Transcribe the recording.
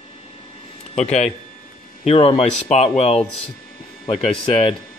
Okay, here are my spot welds. Like I said,